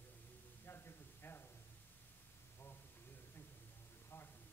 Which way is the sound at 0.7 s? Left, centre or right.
Left.